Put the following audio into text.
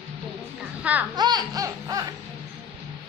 Ha.